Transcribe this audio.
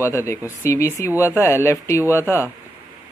था देखो, सीबीसी हुआ था, एलएफटी हुआ था।